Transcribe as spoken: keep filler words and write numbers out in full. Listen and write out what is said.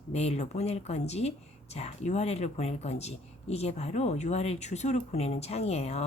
메일로 보낼 건지, 자, 유알엘로 보낼 건지, 이게 바로 URL 주소로 보내는 창이에요.